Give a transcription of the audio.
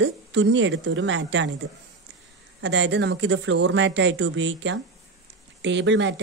തുന്നിയെടുത്തൊരു മാറ്റാണിത്. അതായത് നമുക്കിത് ഫ്ലോർ മാറ്റായിട്ട് ഉപയോഗിക്കാം, ടേബിൾ മാറ്റ്.